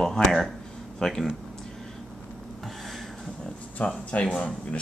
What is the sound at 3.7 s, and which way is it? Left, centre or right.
Speech, left.